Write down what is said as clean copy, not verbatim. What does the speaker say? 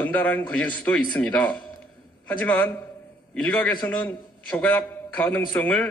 전달한 것일 수도 있습니다. 하지만 일각에서는 조작 가능성을